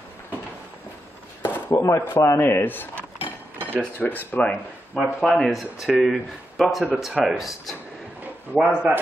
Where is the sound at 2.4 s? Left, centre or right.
Left.